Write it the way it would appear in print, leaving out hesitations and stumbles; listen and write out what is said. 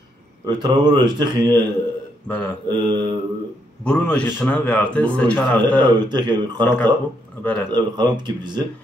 Traore jî têxîne. Bele. Bruno jî tine vê heftê, sê çar hefte ew têxe qanata. Bele. Ew qanat kî bilîze.